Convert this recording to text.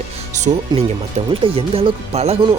So நீங்கள் மற்றவங்கள்ட்ட எந்த அளவுக்கு பழகணும்.